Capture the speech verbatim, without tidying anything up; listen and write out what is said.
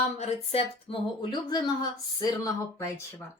Рецепт мого улюбленого сирного печива.